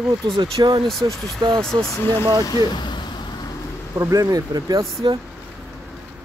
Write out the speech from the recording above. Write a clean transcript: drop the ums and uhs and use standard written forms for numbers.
Неговото зачеване също става с немалки проблеми и препятствия.